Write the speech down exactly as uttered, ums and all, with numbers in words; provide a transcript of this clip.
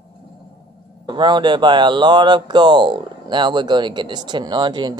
Surrounded by a lot of gold. Now we're going to get this technology.